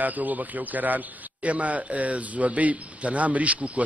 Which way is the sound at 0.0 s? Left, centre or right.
Right.